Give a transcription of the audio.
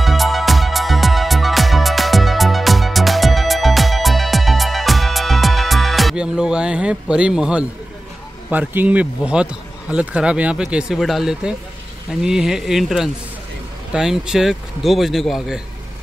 अभी हम लोग आए हैं परी महल। पार्किंग में बहुत हालत ख़राब है यहाँ पे, कैसे भी डाल देते हैं। एंड ये है entrance. Time check 2 बजने को आ गए।